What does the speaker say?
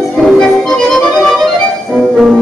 (no speech)